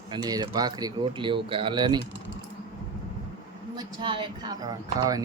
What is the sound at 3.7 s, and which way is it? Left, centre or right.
A man's voice, centre.